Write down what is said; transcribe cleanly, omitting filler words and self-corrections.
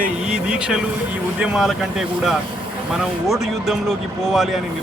ఈ దీక్షలు, ఈ ఉద్యమాల కంటే కూడా మనం ఓటు యుద్ధంలోకి పోవాలి అని.